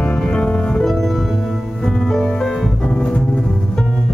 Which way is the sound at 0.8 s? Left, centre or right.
Centre.